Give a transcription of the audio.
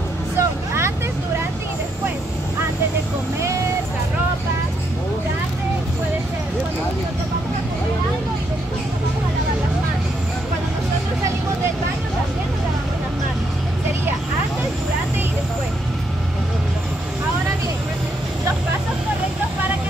Son antes, durante y después. Antes de comer, la ropa, durante puede ser cuando nosotros vamos a comer algo y después nos vamos a lavar las manos. Cuando nosotros salimos del baño también nos lavamos las manos. Sería antes, durante y después. Ahora bien, los pasos correctos para que